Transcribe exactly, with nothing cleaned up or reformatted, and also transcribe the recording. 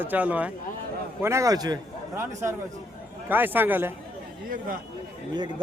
चालू आहे. कोण्या गावचे? राणी सारगावची. काय सांगायला? एक दहा. एक.